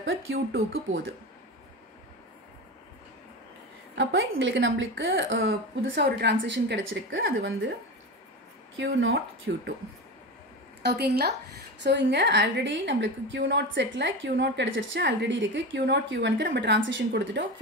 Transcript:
இப்போ Q2க்கு போகுது. அப்போ எங்களுக்கு நம்மளுக்கு புதுசாக ஒரு டிரான்சிஷன் கிடச்சிருக்கு, அது வந்து Q0 Q2. ஓகேங்களா? ஸோ இங்கே ஆல்ரெடி நம்மளுக்கு Q0 settle Q0 கிடச்சிருச்சு, ஆல்ரெடி இருக்குது. Q0 Q1க்கு நம்ம டிரான்சிஷன் கொடுத்துட்டோம்.